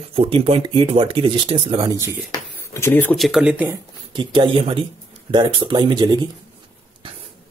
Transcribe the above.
14.8 वाट की रेजिस्टेंस लगानी चाहिए। तो चलिए इसको चेक कर लेते हैं कि क्या ये हमारी डायरेक्ट सप्लाई में जलेगी।